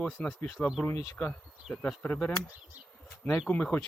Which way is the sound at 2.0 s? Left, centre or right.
Centre.